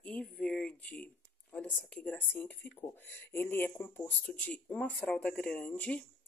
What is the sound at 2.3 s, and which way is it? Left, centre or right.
Speech, left.